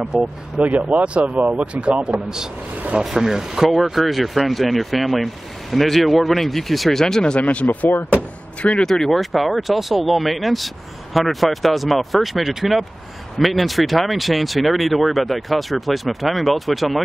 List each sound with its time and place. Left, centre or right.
0.1 s speech: centre
0.6 s speech: right
2.0 s speech: centre
7.4 s speech: left
8.7 s speech: centre